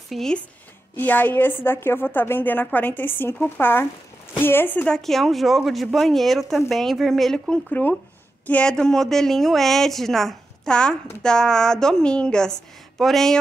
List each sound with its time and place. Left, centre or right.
0.1 s speech: centre
0.9 s a woman's voice: left
4.8 s speech: centre
7.8 s a woman's voice: left
8.6 s a woman's voice: centre